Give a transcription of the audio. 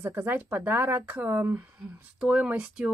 Заказать подарок стоимостью.